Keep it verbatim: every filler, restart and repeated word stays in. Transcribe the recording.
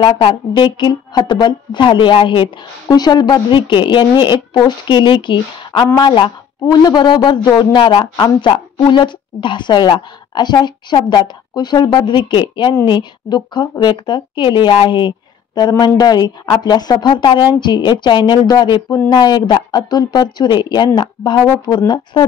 कलाकार देखील हतबल झाले आहेत. कुशल बद्रिके यांनी एक पोस्ट केली की आम्हाला पूलबरोबर जोडणारा आमचा पूलच ढासळला, अशा शब्दात कुशल बद्रिके यांनी दुःख व्यक्त केले आहे. तर मंडळी, आपल्या सफर ताऱ्यांची या चॅनलद्वारे पुन्हा एकदा अतुल परचुरे यांना भावपूर्ण श्रद्धांजली.